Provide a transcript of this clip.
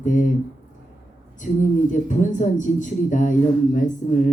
때 주님이 이제 본선 진출이다 이런 말씀을.